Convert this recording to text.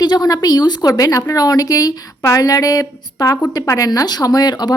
যখন আপনি ইউজ করবেন, আপনারা অনেকেই পার্লারে স্পা করতে পারেন না সময়ের অভাব।